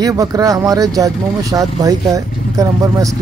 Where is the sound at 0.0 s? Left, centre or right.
Centre.